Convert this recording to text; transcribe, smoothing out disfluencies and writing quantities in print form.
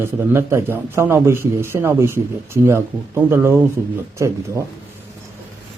ဆိုတဲ့ method ကြောင့်6နောက်ပိတ်ရှိတယ်8နောက်ပိတ်ရှိတယ်ဒီနေရာကို3တလုံးဆိုပြီးတော့ထည့်ပြီးတော့။